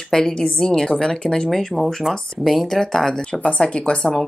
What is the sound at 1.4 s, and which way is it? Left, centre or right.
Speech, centre.